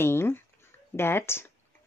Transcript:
That.